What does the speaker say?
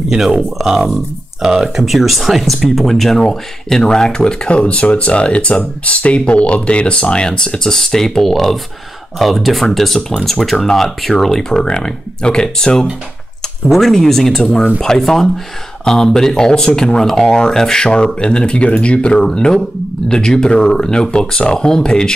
computer science people in general interact with code. So it's a staple of data science. It's a staple of different disciplines which are not purely programming. Okay, so we're going to be using it to learn Python, but it also can run R, F Sharp, and then if you go to the Jupyter Notebooks homepage.